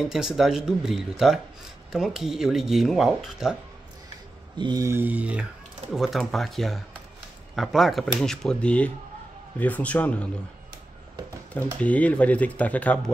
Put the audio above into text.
A intensidade do brilho, tá? Então aqui eu liguei no alto, tá? E eu vou tampar aqui a placa pra gente poder ver funcionando. Tampei, ele vai detectar que acabou.